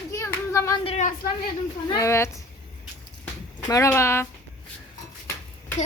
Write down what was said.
Uzun zamandır rastlamıyordum sana. Evet. Merhaba.